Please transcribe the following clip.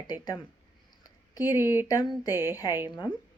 కిరీటం తే హైమం.